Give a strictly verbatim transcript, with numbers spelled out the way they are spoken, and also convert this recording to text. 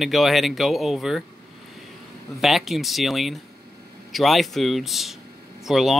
To go ahead and go over vacuum sealing dry foods for long.